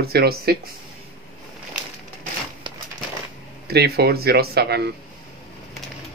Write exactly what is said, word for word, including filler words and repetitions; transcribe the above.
Zero six three four zero seven.